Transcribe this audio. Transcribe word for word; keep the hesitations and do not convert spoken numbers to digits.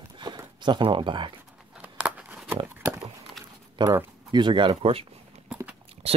There's nothing on the back. But got our user guide, of course.